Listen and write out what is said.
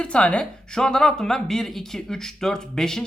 Tane şu anda ne yaptım ben? 1, 2, 3, 4, 5.